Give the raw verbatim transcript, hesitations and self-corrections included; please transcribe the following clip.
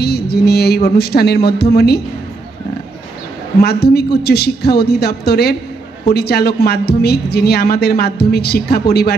যিনি এই অনুষ্ঠানের মধ্যমণি, মাধ্যমিক উচ্চশিক্ষা অধিদপ্তরের পরিচালক মাধ্যমিক, যিনি আমাদের মাধ্যমিক শিক্ষা পরিবার।